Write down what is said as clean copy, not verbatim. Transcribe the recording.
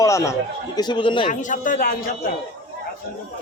না কি কিছু বুঝেন নাই? আগামী সপ্তাহে।